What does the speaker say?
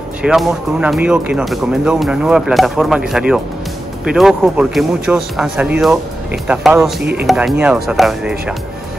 Llegamos con un amigo que nos recomendó una nueva plataforma que salió. Pero ojo, porque muchos han salido estafados y engañados a través de ella.